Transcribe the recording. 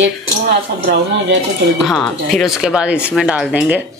ये थोड़ा सा ब्राउन हो जाए तो जल्दी। हाँ, फिर उसके बाद इसमें डाल देंगे।